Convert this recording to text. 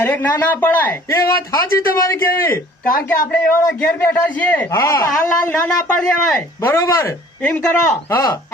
Direct ના ના પડાય. એ વાત સાચી તમારી કેવી. કારણ કે આપણે એવા ઘેર બેઠા છીએ. હા. આપણે હાલ હાલ ના ના પાડી દેવાય. બરોબર. એમ કરો. હા.